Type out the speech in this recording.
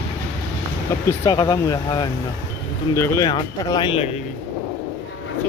अब किस्सा ख़त्म हो जाएगा इनका। तुम देख लो यहाँ तक लाइन लगेगी।